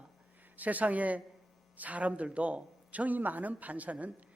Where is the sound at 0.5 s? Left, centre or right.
Right.